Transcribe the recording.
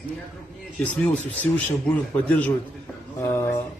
И с милостью Всевышнего будем поддерживать.